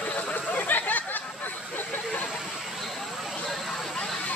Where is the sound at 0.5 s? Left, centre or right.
Left.